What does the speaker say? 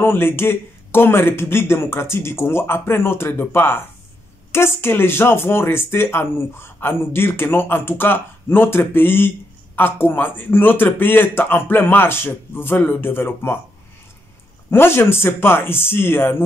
Léguer comme République démocratique du Congo après notre départ? Qu'est-ce que les gens vont rester à nous dire que non, en tout cas, notre pays a commencé, notre pays est en pleine marche vers le développement? Moi, je ne sais pas ici, nous.